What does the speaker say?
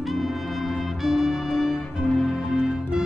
(no speech)